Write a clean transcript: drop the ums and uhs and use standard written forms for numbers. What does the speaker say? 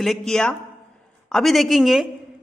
Select किया। अभी देखेंगे।